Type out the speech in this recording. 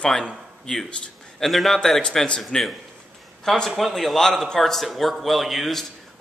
Find used, and they're not that expensive new. Consequently, a lot of the parts that work well used